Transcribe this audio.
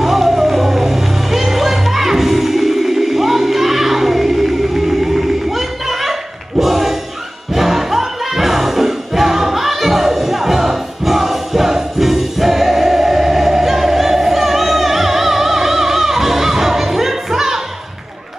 He would not come down. Would not come down. Hallelujah. Just to save himself.